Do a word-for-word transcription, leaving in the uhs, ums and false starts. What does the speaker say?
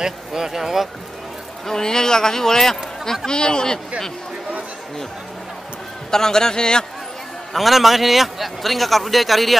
Ya, gua kasih apa? Nah, ininya juga kasih boleh ya. Ini, ini, ini. Ini. Ntar langganan sini ya. Langganan banget sini ya. Sering ke Car Free Day cari dia.